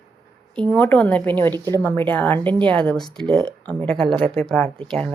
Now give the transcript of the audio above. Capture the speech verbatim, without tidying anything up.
ഇങ്ങോട്ട് വന്ന പിന്നെ ഒരിക്കലും മമ്മിയുടെ ആണ്ടിന്റെ ആ ദിവസത്തിൽ മമ്മിയുടെ കല്ലറയിൽ പോയി പ്രാർത്ഥിക്കാനുള്ള.